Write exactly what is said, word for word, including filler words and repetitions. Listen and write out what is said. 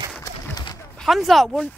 Hamza, one.